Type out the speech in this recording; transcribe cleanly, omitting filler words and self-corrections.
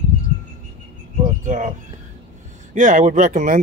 But yeah, I would recommend